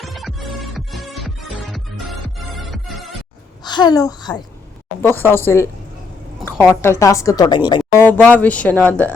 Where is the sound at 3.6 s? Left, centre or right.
Centre.